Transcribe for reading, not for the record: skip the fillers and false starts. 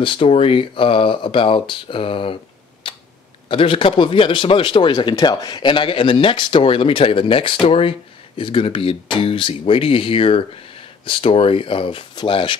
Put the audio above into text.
The story about there's a couple of, yeah, there's some other stories I can tell. And the next story, let me tell you, the next story is going to be a doozy. Wait till you hear the story of Flash.